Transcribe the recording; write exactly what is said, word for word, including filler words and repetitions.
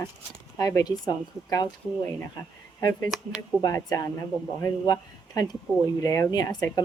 ไพ่ใบที่สองคือเก้าถ้วยนะคะให้เป็นให้ครูบาอาจารย์นะบ่งบอกให้รู้ว่าท่านที่ป่วยอยู่แล้วเนี่ยอาศัยกำ